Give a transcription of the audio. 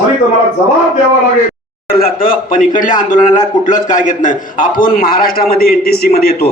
झाली तर मला जबाब द्यावा लागेल. जातं, पण इकडल्या आंदोलनाला कुठलंच काय घेत नाही. आपण महाराष्ट्रामध्ये NTC मध्ये येतो.